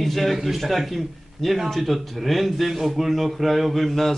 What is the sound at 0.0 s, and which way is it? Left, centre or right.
A woman's voice, centre.